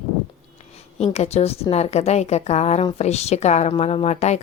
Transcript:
ఇంకా చూస్తున్నారు కదా, ఇక కారం ఫ్రెష్ కారం అనమాట.